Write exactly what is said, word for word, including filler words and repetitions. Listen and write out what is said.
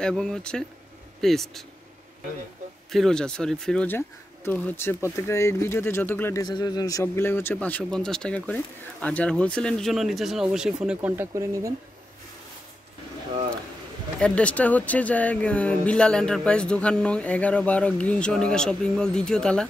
এবং হচ্ছে পেস্ট ফিরোজা, সরি ফিরোজা। তো হচ্ছে প্রত্যেকটা এই ভিডিওতে যতগুলো ড্রেস আছে সবগুলোই হচ্ছে পাঁচশো পঞ্চাশ টাকা করে। আর যারা হোলসেলের জন্য নিতে চান অবশ্যই ফোনে কন্ট্যাক্ট করে নেবেন। অ্যাড্রেসটা হচ্ছে যে বিলাল এন্টারপ্রাইজ, দোকান নং এগারো বারো, green Swarnika shopping mall, দ্বিতীয় তলা।